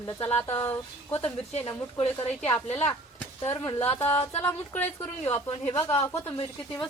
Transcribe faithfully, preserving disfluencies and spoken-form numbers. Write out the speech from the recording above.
म्हणलं चला आता कोथिंबीरचे ना मुटकुळे करायचे आपल्याला, तर म्हणलं आता चला मुटकुळेच करून घेऊ आपण. हे बघा कोथिंबीर किती मस्त.